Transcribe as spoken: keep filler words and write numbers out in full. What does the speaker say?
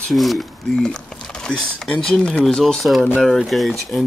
To the this engine, who is also a narrow gauge engine.